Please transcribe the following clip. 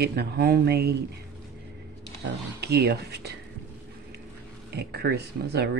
Getting a homemade gift at Christmas. I